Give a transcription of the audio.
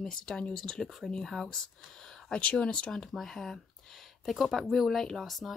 Mr. Daniels and to look for a new house. I chew on a strand of my hair. They got back real late last night.